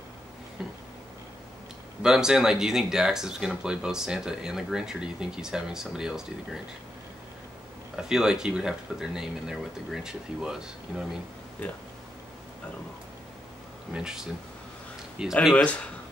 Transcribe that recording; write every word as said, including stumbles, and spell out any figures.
Hmm. But I'm saying, like, do you think Dax is gonna play both Santa and the Grinch, or do you think he's having somebody else do the Grinch? I feel like he would have to put their name in there with the Grinch if he was. You know what I mean? Yeah. I don't know. I'm interested. He is Anyways.